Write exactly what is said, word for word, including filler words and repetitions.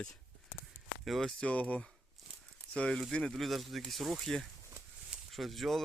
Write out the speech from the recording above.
І ось цього цієї людини, дивлюсь, зараз тут якийсь рух є. Щось бджоли.